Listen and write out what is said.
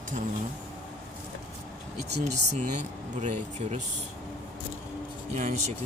Tamam. İkincisini buraya ekiyoruz. Yine aynı şekilde.